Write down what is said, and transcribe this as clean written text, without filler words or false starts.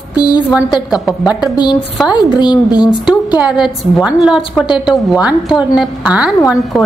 Peas, 1/3 cup of butter beans, 5 green beans, 2 carrots, 1 large potato, 1 turnip and 1.